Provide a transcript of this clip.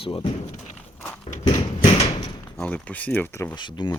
Працювати. Але посіяв, треба ще думати.